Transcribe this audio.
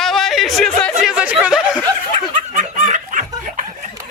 Давай ищи сосисочку.